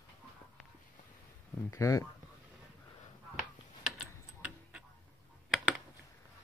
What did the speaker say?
Okay.